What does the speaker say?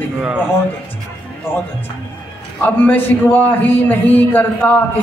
बहुत अच्छा, बहुत अच्छा। अब मैं शिकवा ही नहीं करता।